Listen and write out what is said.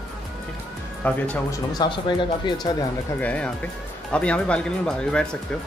काफ़ी अच्छा वॉशरूम, साफ़ सफाई का काफ़ी अच्छा ध्यान रखा गया है यहाँ पे। आप यहाँ पे बालकनी में बाहर भी बैठ सकते हो।